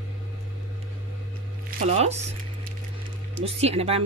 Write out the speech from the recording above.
خلاص بصي أنا بعمل.